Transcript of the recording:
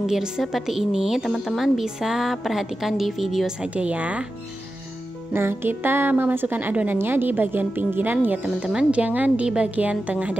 Pinggir seperti ini, teman-teman bisa perhatikan di video saja ya. Nah, kita memasukkan adonannya di bagian pinggiran ya teman-teman, jangan di bagian tengah.